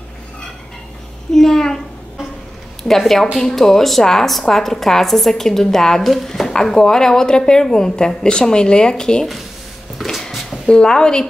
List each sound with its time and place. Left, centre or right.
1.3 s speech: centre
2.8 s speech: centre
3.3 s speech: centre
10.0 s a sound: centre
10.7 s speech: centre